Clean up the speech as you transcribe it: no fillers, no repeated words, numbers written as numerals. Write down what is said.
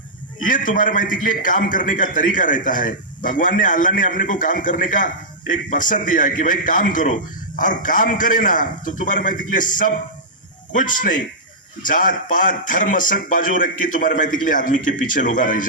ये तुम्हारे माहिती के लिए काम करने का तरीका रहता है। भगवान ने, अल्लाह ने अपने को काम करने का एक मकसद दिया है कि भाई काम करो, और काम करे ना तो तुम्हारे माहिती के लिए सब कुछ नहीं, जात पात धर्म सब बाजू रख के तुम्हारे माहिती के लिए आदमी के पीछे लोग रह।